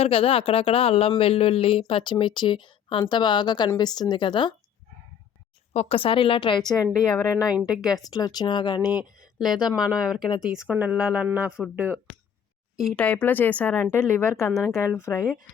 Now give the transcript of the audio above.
కదా, అక్కడక్కడ అల్లం వెల్లుల్లి పచ్చిమిర్చి అంత బాగా కనిపిస్తుంది కదా. ఒక్కసారి ఇలా ట్రై చేయండి. ఎవరైనా ఇంటికి గెస్ట్లు వచ్చినా కానీ, లేదా మనం ఎవరికైనా తీసుకొని వెళ్ళాలన్నా ఫుడ్ ఈ టైప్లో చేశారంటే లివర్ కందనకాయలు ఫ్రై.